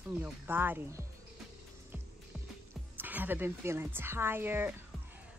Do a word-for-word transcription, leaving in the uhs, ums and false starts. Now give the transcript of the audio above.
From your body. Have it been feeling tired?